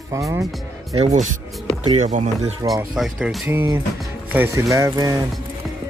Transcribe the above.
Found it was three of them in this row. Size 13, size 11.